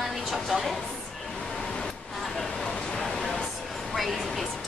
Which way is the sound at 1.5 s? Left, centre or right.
Centre.